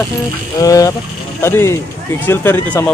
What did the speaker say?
Apa? Tadi Quicksilver itu sama.